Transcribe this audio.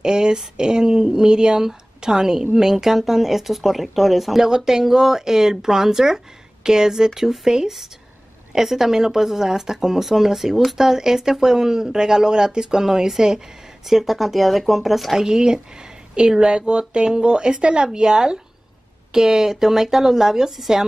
Es en Medium Tawny. Me encantan estos correctores. Luego tengo el bronzer, que es de Too Faced. Este también lo puedes usar hasta como sombra si gustas. Este fue un regalo gratis cuando hice cierta cantidad de compras allí. Y luego tengo este labial que te humecta los labios y se llama